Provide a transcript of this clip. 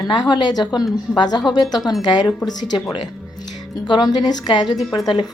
না হলে যখন ভাজা হবে তখন গায়ের উপর ছিটে পড়ে। গরম জিনিস গায়ে যদি পড়ে তাহলে।